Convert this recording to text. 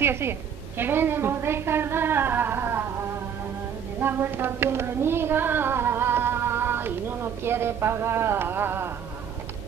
Sigue, sigue. Que venimos de Cardar, de la huerta tu reniega y no nos quiere pagar.